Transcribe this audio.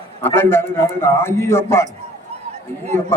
அழகு அழகு அழகு. ஐயோ அப்பா, ஐயோ அப்பா.